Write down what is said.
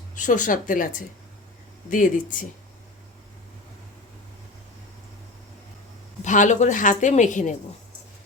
সরষার তেল আছে, দিয়ে দিচ্ছি। ভালো করে হাতে মেখে নেব।